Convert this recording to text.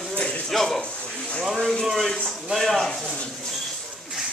Yovo. For honor and glory, lay up.